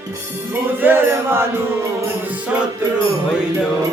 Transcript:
বুঝের মানুষ শত্রু হইল।